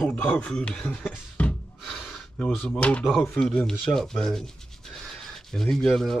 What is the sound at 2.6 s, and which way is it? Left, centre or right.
Speech, left.